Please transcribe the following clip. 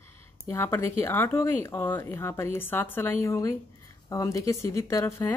यहाँ पर देखिए 8 हो गई और यहाँ पर ये 7 सिलाई हो गई। अब हम देखिए सीधी तरफ हैं।